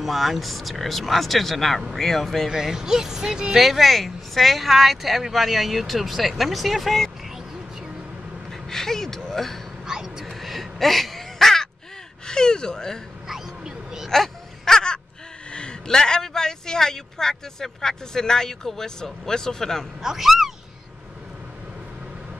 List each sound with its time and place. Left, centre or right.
0.0 s a man's voice: centre
2.5 s speech: centre
3.5 s speech: centre
8.5 s speech: centre
9.8 s a sound: centre
10.4 s crow: centre
12.3 s a man's voice: centre
13.3 s a sound: centre
14.0 s a sound: centre
15.5 s a man's voice: left
20.0 s speech: centre